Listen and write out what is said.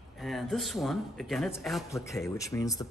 And this one, again, it's applique, which means the